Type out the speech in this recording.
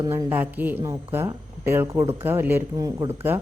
ഒന്ന് ഉണ്ടാക്കി നോക്കുക, കുട്ടികൾക്ക് കൊടുക്കുക, വലിയവർക്കും കൊടുക്കുക.